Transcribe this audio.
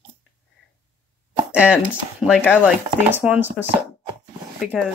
And, like, I like these ones because